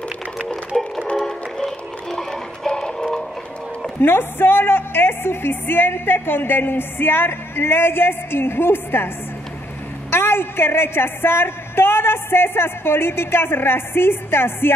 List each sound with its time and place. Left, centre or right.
0.5 s music: centre
4.0 s a woman's voice: left
10.1 s a woman's voice: left